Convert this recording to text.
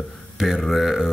Per